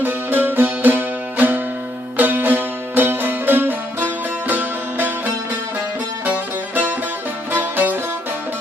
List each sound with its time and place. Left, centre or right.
0.0 s music: right
7.5 s music: right